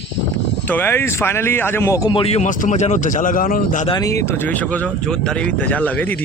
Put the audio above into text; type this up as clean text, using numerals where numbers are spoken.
તો guys, finally આજે મોકો મળ્યો મસ્ત મજાનો ધજા લગાવવાનો દાદાની. તો જોઈ શકો છો, જોરદાર એવી ધજા લગાવી દીધી.